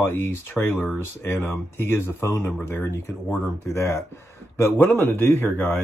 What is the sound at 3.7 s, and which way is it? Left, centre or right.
Speech, left.